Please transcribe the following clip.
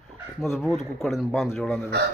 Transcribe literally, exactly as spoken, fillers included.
मजबूत कुकड़ बंद जोड़ां दे विच।